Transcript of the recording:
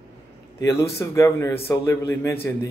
The elusive governor is so liberally mentioned.